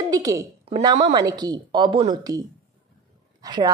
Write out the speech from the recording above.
দিকে নামা মানে কি? অবনতি।